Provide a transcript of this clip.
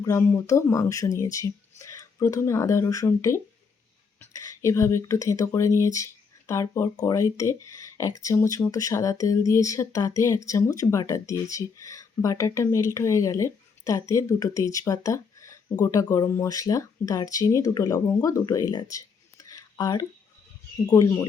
গ্রাম মতো মাংস নিয়েছি। প্রথমে আদা রসুনটাই এভাবে একটু থেঁতো করে নিয়েছি। তারপর কড়াইতে 1 চামচ মতো সাদা তেল দিয়েছি আর তাতে 1 চামচ বাটার দিয়েছি। বাটারটা মেল্ট হয়ে গেলে তাতে দুটো তেজপাতা, গোটা গরম মশলা, দারচিনি, দুটো লবঙ্গ, দুটো এলাচ আর গোলমরিচ।